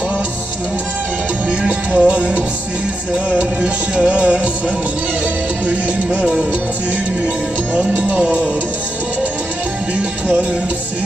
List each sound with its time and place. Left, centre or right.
1.5 s music: right
5.6 s music: right
7.7 s speech: right